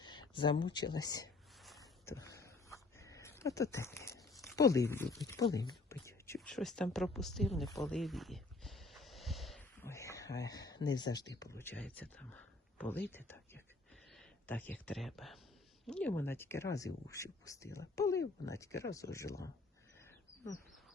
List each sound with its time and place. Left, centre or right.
0.0 s speech: centre
1.8 s a sound: centre
4.5 s speech: centre
7.7 s speech: centre
7.9 s a sound: centre
13.1 s speech: centre